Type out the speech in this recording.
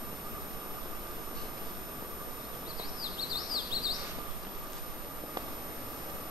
(no speech)